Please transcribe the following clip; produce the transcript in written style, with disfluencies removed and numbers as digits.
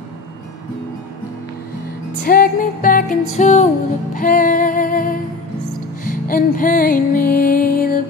Take me back into the past and paint me the